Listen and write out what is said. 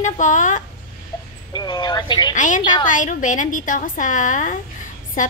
Na po. Sige. Ayan, Tatay Ruben, nandito ako sa